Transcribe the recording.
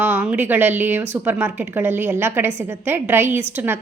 ಅಂಗಡಿಗಳಲ್ಲಿ, ಸೂಪರ್ ಮಾರ್ಕೆಟ್ಗಳಲ್ಲಿ ಎಲ್ಲ ಕಡೆ ಸಿಗುತ್ತೆ. ಡ್ರೈ ಈಸ್ಟನ್ನ.